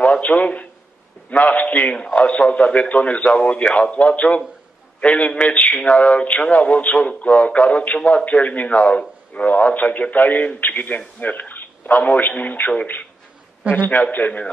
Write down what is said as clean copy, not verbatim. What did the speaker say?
Հատվածում, նախկին ասֆալտաբետոնի զավոդի հատվածում, էլի մեծ շինարարություն է, ոնց որ կառուցում է տերմինալ, անցակետային, չգիտեմ, տամոժնի ինչ որ, հենց մի հատ տերմինալ։